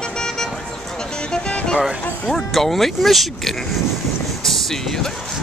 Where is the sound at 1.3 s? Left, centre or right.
Centre.